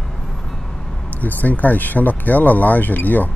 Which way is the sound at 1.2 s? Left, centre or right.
Left.